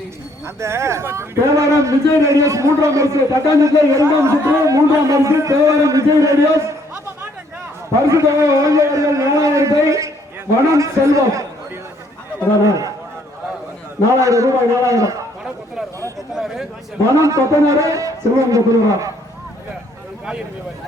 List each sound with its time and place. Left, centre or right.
0.4 s a man's voice: right
8.0 s a man's voice: right
12.6 s a man's voice: right
14.1 s a man's voice: right
16.3 s speech: centre
17.2 s a man's voice: right